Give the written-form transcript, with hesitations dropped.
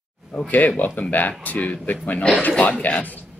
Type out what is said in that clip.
Okay, welcome back to the Bitcoin Knowledge Podcast.